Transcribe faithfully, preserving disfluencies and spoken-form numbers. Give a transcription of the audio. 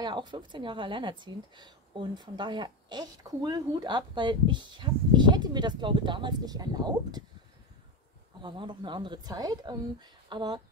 Ja auch fünfzehn Jahre alleinerziehend und von daher echt cool, Hut ab, weil ich hab, ich hätte mir das, glaube ich, damals nicht erlaubt, aber war noch eine andere Zeit. Ähm, aber